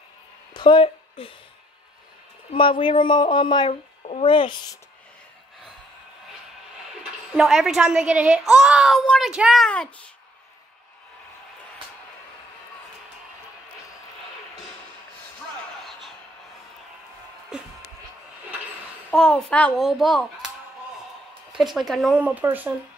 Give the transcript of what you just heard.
Put my Wii remote on my wrist. Now every time they get a hit, oh, what a catch! Oh, foul ball. Pitch like a normal person.